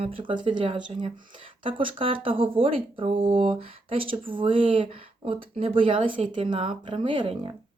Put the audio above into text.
Наприклад, відрядження. Також карта говорить про те, щоб ви от не боялися йти на примирення.